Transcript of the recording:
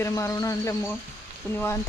मारून आणल्यामुळं निवांत.